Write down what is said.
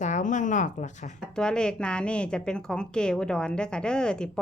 สาวเมืองนอกล่ะค่ะ ตัวเลขหน้านี่จะเป็นของเกอุดรเด้อค่ะเด้อที่